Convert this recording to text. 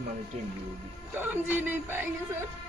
Monitoring भी होगी। तो हम जी नहीं पाएंगे सर।